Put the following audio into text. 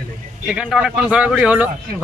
এখানটা অনেকক্ষণ ঘোরাঘুরি হলো।